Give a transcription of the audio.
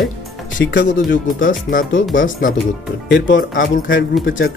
শিক্ষাগত যোগ্যতা স্নাতক বা স্নাতকোত্তর। এরপর আবুল খায়ের গ্রুপের চাকরি।